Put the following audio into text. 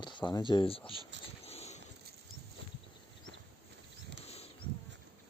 Tane ceviz var.